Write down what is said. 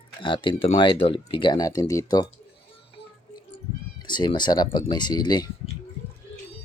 Atin to mga idol, piga natin dito. Kasi masarap pag may sili.